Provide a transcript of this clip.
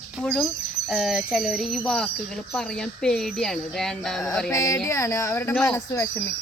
എപ്പോഴും ചിലർ ഈ വാക്കുകൾ പറയാൻ പേടിയാണ്, വേണ്ടാന്ന് പറയാൻ. പേടിയാണ്, അവരുടെ മനസ്സ് വിഷമിക്കും.